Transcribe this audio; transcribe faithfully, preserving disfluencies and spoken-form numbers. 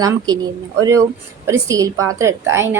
നമുക്കിനി ഒരു ഒരു സ്റ്റീൽ പാത്രം എടുത്ത് അതിന്.